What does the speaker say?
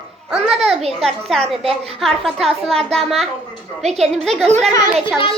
Onda da birkaç tane de harf hatası vardı ama ve kendimize göstermemeye çalıştık.